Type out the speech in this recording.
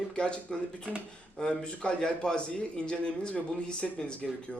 Gerçekten de bütün müzikal yelpazeyi incelemeniz ve bunu hissetmeniz gerekiyor.